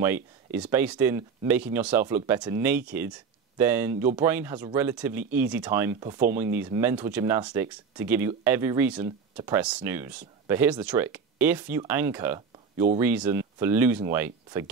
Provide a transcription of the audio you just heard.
Weight is based in making yourself look better naked, then your brain has a relatively easy time performing these mental gymnastics to give you every reason to press snooze. But here's the trick. If you anchor your reason for losing weight, for